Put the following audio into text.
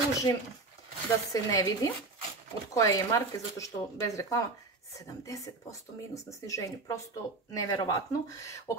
Služim da se ne vidi od koje je marke, zato što bez reklama, 70% minus na sniženju, prosto neverovatno.